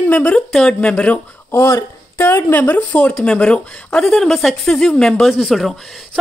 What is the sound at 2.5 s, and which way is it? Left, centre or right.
Speech, left.